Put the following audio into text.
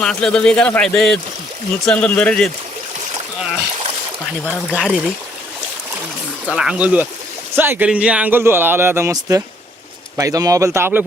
असलं तर बेकार फायदा आहेत, नुकसान पण बरंच आहेत. पाणी बराच गार आहे रे. चला, आंघोळ धुवा. सायकलींची आंघोळ धुवायला आलो आता मस्त. भाईचा मोबाईल तापलं.